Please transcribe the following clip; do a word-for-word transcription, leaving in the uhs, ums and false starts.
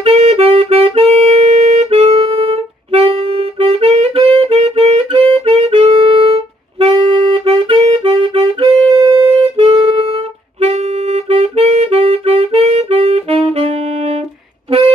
(no speech)